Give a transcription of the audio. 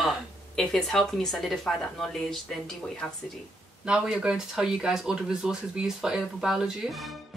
But if it's helping you solidify that knowledge, then do what you have to do. Now we are going to tell you guys all the resources we use for A-level biology.